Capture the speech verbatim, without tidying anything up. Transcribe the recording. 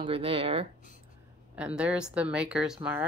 There. And there's the maker's mark.